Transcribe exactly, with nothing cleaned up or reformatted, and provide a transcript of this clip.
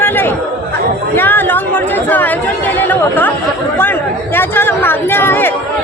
या लॉंग मोर्चाचं आयोजन केलेलं होतं, पण त्या ज्या मागण्या आहेत.